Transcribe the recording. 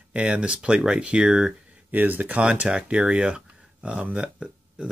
And this plate right here is the contact area that